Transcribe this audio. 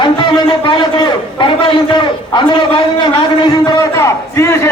ఎంతో మంది పాలకులు పరిపాలించారు. అందులో భాగంగా నాకు తెలిసిన తర్వాత.